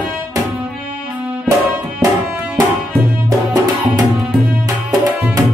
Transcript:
(no speech)